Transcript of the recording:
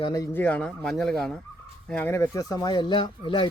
കാരണം ഇഞ്ചി കാണാം, മഞ്ഞൾ കാണാം, അങ്ങനെ വ്യത്യസ്തമായ എല്ലാ.